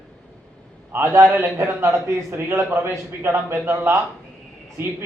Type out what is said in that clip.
ആചാര ലംഘനം നടത്തി സ്ത്രീകളെ പ്രവേശിപ്പിക്കണം എന്നുള്ള CP.